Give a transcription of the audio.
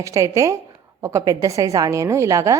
Next అయితే ఒక పెద్ద సైజ్ ఆనియన్ ఇలాగా.